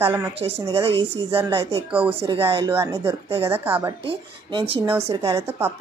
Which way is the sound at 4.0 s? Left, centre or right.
Right.